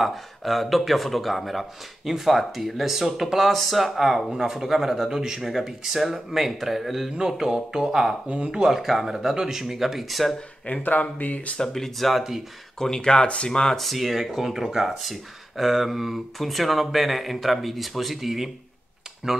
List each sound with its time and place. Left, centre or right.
0.0 s speech: centre
7.2 s speech: centre
10.8 s speech: left
11.5 s speech: centre
12.7 s speech: centre
13.7 s speech: centre